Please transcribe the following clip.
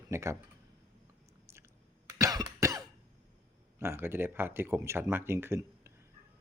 นะครับ ก็จะได้ภาพที่คมชัดมากยิ่งขึ้น